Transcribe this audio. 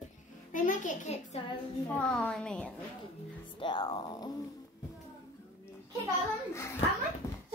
They might get kicked out. Well, I mean, still. Okay, guys, I'm like.